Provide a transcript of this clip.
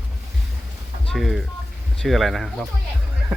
ชื่ออะไรนะครับ